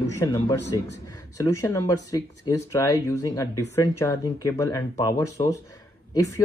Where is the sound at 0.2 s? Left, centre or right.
Centre.